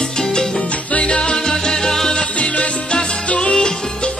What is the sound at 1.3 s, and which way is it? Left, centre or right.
Salsa music, centre.